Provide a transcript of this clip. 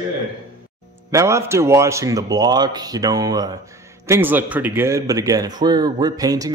Good. Now after washing the block, you know, things look pretty good, but again, if we're painting